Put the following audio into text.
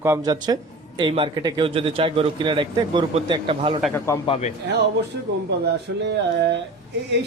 কম যাচ্ছে। এই মার্কেটে কেউ যদি চায় গরু কিনে রাখতে, গরু প্রতি একটা ভালো টাকা কম পাবে। হ্যাঁ, অবশ্যই কম পাবে। আসলে এই